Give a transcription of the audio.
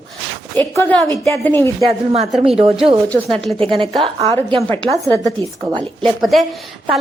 ఎక్కువగా విద్యార్థిని విద్యార్థులు మాత్రం ఈరోజు చూసినట్లయితే కనుక ఆరోగ్యం పట్ల శ్రద్ధ తీసుకోవాలి. లేకపోతే తల